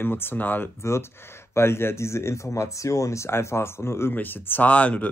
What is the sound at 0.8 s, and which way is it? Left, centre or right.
Speech, left.